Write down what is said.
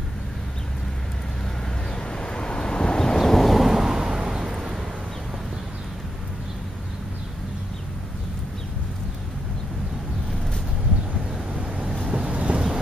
(no speech)